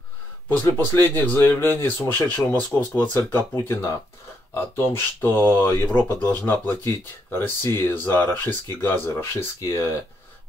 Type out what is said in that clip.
После последних заявлений сумасшедшего московского царька Путина о том, что Европа должна платить России за российские газы, российские